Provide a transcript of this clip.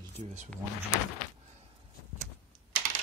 Do this with one hand.